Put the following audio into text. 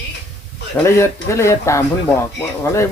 ก็เลยเฮ็ดตามเพิ่นบอกก็เลย